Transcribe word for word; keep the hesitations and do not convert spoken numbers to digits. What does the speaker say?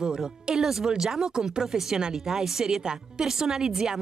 E lo svolgiamo con professionalità e serietà. Personalizziamo.